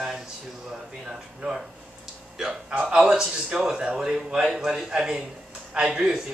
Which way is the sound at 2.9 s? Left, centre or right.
Centre.